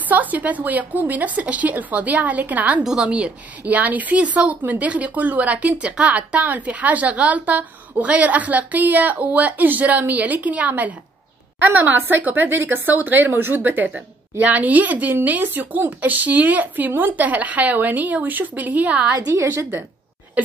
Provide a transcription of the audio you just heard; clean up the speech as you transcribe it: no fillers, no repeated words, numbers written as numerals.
ال sociopath هو يقوم بنفس الأشياء الفظيعة لكن عنده ضمير، يعني في صوت من داخل يقول له راك أنت قاعد تعمل في حاجة غلطة وغير أخلاقية وإجرامية، لكن يعملها. أما مع ال psychopath ذلك الصوت غير موجود بتاتا، يعني يأذي الناس، يقوم بأشياء في منتهى الحيوانية ويشوف باللي هي عادية جدا.